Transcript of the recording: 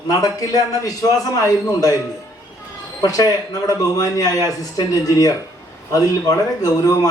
നടക്കില്ല എന്ന വിശ്വാസമായിരുന്നു ഉണ്ടായിരുന്നത്. പക്ഷേ നമ്മുടെ ബഹുമാന്യയായ അസിസ്റ്റന്റ് എഞ്ചിനീയർ അതിൽ വളരെ ഗൗരവമായി.